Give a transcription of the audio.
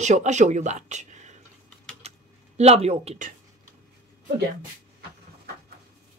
I show you that. Lovely orchid. Again.